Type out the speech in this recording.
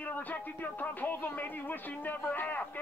Rejected your proposal, made you wish you never asked.